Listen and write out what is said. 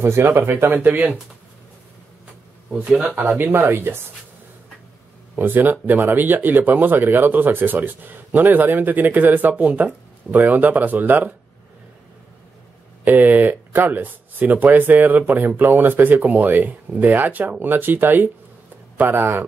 Funciona perfectamente bien. Funciona a las mil maravillas. Funciona de maravilla y le podemos agregar otros accesorios. No necesariamente tiene que ser esta punta redonda para soldar cables, sino puede ser, por ejemplo, una especie como de hacha, una hachita ahí para